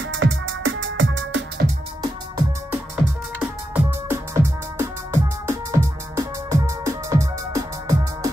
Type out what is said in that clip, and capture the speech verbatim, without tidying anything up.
(no speech)